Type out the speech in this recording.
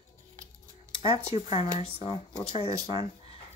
I have two primers, so we'll try this one.